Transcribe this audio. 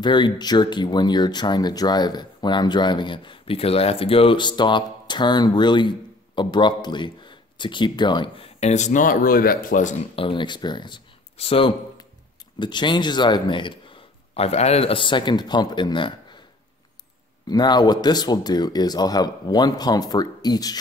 Very jerky when you're trying to drive it, when I'm driving it, because I have to go, stop, turn really abruptly to keep going. And it's not really that pleasant of an experience. So the changes I've made, I've added a second pump in there. Now what this will do is I'll have one pump for each